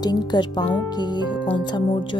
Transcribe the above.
कर पाऊँ कि कौन सा मोड जो।